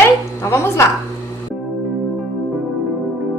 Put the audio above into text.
Então vamos lá!